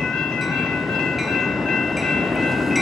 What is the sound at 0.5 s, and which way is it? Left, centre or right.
Train, centre.